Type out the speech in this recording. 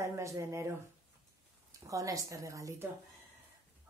El mes de enero con este regalito.